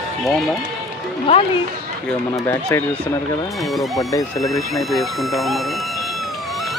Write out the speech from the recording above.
బాగుందా? బాగుంది. ఇక మన బ్యాక్ సైడ్ చూస్తున్నారు కదా, ఎవరో బర్త్డే సెలబ్రేషన్ అయితే చేసుకుంటా ఉన్నారు.